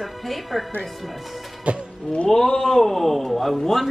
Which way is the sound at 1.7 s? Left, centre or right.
Right.